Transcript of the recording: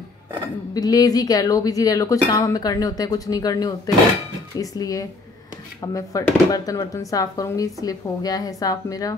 Lazy कह लो, busy रह लो, कुछ काम हमें करने होते हैं, कुछ नहीं करने होते, इसलिए अब मैं बर्तन वर्तन साफ़ करूँगी। स्लिप हो गया है साफ़ मेरा।